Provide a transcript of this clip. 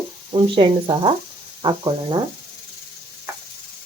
ಹುಣಸೆಹಣ್ಣು ಸಹ ಹಾಕ್ಕೊಳ್ಳೋಣ.